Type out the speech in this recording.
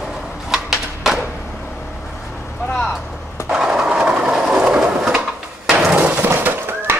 Bravo.